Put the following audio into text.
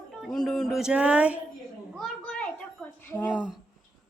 ઊંડું ઊંડું જાય. ગોળ ગોળ ચક્કર. હા.